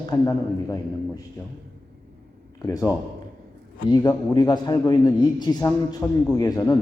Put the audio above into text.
한다는 의미가 있는 것이죠. 그래서 우리가 살고 있는 이 지상 천국에서는.